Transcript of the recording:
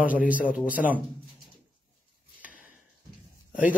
Alaihi salatu wasalam. Ai.